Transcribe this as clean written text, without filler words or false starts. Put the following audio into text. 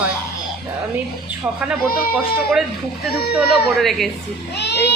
আমি 6খানা বোতল কষ্ট করে ধুকতে ধুকতে হলেও ভরে রেখে এসেছি। এই।